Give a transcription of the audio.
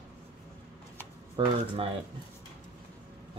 Bergmite.